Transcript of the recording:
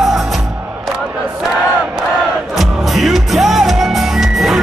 You got it!